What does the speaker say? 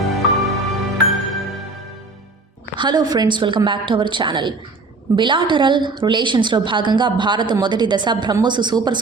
Hello friends, welcome back to our channel. Bilateral రిలేషన్స్లో భాగంగా భారత్ మొదటి దశ బ్రహ్మోస్ సూపర్.